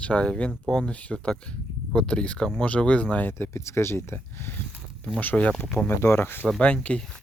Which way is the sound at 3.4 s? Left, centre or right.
Left.